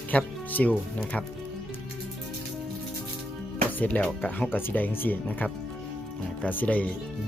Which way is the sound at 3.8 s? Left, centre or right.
Left.